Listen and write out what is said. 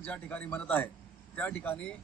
ज्या ठिकाणी बनत आहे त्या ठिकाणी.